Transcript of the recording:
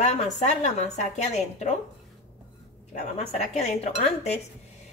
Va a amasar la masa aquí adentro. La va a amasar aquí adentro antes.